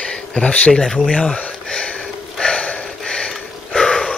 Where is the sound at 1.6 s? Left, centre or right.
Centre.